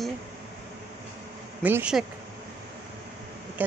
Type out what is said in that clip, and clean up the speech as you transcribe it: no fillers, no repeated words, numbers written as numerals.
Milk shake.